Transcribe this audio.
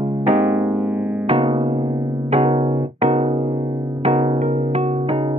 (no speech)